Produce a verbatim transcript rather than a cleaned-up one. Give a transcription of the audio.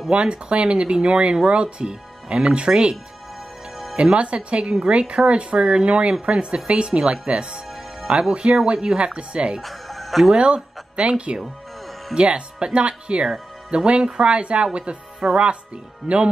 One's claiming to be Nohrian royalty. I am intrigued. It must have taken great courage for your Nohrian prince to face me like this. I will hear what you have to say. You will? Thank you. Yes, but not here. The wind cries out with a ferocity. No.